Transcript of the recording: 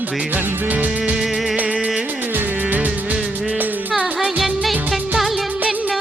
அன்பே அன்பே. ஆஹா, என்னை கண்டால் என்னென்ன.